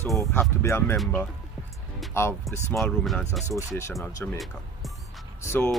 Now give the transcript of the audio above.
Have to be a member of the Small Ruminants Association of Jamaica. So